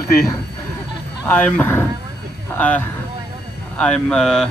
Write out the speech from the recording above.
I'm